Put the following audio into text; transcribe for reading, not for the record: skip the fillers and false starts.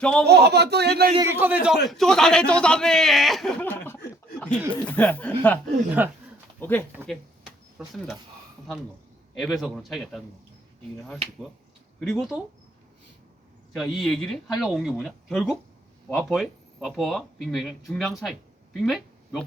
경험으로. 오, 한번 또 옛날 얘기 꺼내줘. 조사네 조사네. 오케이 오케이, 그렇습니다. 하는 거 앱에서 그런 차이가 있다는 거 얘기를 할 수 있고요. 그리고 또 제가 이 얘기를 하려고 온 게 뭐냐? 결국 와퍼와 빅맥의 중량 차이. 빅맥 몇